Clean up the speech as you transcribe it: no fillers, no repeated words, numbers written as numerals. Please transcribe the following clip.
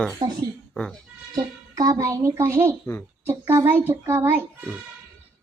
પછી ચક્કાભાઈને કહે, ચક્કાભાઈ, ચક્કાભાઈ.